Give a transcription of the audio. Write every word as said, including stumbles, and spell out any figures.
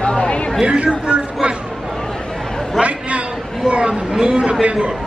Here's your first question. Right now, you are on the moon of Pandora.